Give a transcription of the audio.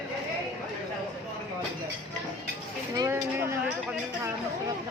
Ngayon nandito kami sa masarap na.